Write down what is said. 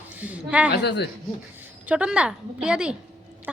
হ্যাঁ। আছে। ছোটন দা, প্রিয়াদি।